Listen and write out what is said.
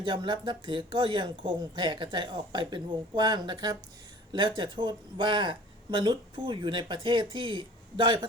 ยอมรับนับถือก็ยังคงแผ่กระจายออกไปเป็นวงกว้างนะครับ แล้วจะโทษว่ามนุษย์ผู้อยู่ในประเทศที่ด้อยพั